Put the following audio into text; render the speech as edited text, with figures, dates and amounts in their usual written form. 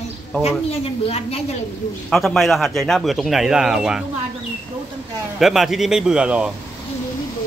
ฉันเมียฉันเบื่อหาดใหญ่จะเลยมาอยู่ เอาทำไมล่ะหาดใหญ่น่าเบื่อตรงไหนล่ะวะ อยู่มาจนรู้ตั้งแต่ แล้วมาที่นี่ไม่เบื่อหรอ ที่นี่ไม่เบื่อ